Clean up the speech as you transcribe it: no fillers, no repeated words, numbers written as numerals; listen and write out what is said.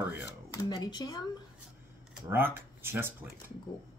Medicham. Rock Chestplate.